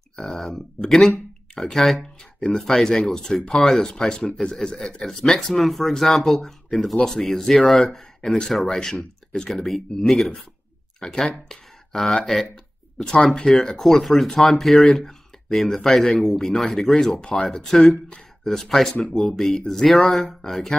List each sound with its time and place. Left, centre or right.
0.2 s a man's voice: centre
5.0 s speech: centre